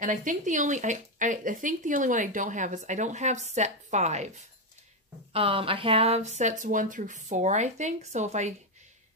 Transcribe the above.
And I think the only one I don't have is I don't have set 5. I have sets 1 through 4, I think. So if I